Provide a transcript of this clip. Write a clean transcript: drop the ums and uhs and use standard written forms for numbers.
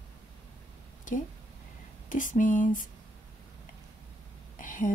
Okay, this means.